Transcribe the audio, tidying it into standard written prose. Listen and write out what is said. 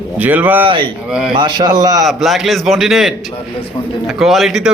জুয়েল ভাই, মাশাআল্লাহ, ব্ল্যাকলেস বন্ডিনেট কোয়ালিটি তো।